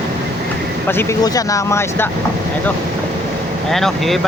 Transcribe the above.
Pacific Ocean ng mga isda. Ito. Ayan o, yung iba.